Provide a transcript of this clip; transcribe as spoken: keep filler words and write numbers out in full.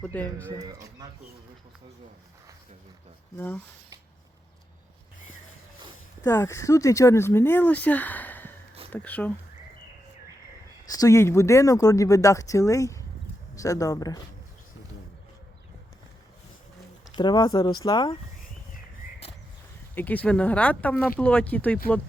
Подивимося. Е, Однаково wyposażone, скажімо так. Да. Так, тут нічого не змінилося. Так що стоїть будинок, вроді би дах цілий. Все добре. Все добре. Трава заросла. Якийсь виноград там на плоті, той плот.